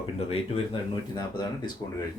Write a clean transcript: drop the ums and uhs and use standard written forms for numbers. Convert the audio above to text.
ടോപ്പിന്റെ റേറ്റ് വരുന്നത് 840 ആണ്. ഡിസ്കൗണ്ട് കഴിഞ്ഞ്.